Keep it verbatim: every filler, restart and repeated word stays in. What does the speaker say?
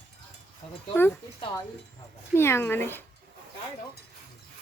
เขาก็จบติดต่ออีกเขาก็ มีหยังอันนี้ ใช่เนาะ.